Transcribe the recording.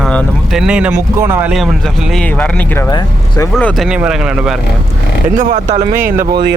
அந்த தென்னையின் முக்கோண வலயம்னு சொல்லி வர்ணிக்கிறவ. ஸோ எவ்வளோ தென்னை மரங்கள் பாருங்க, எங்கே பார்த்தாலுமே இந்த பகுதியில்.